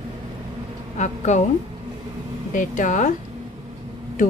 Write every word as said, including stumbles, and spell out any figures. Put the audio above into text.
Account debtor.